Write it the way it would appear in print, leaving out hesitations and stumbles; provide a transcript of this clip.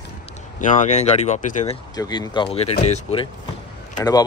यहाँ आ गए हैं गाड़ी वापस दे दें क्योंकि इनका हो गए थे डेज पूरे। एंड अब।